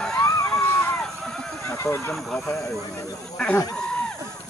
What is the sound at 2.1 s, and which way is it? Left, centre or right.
Speech, centre.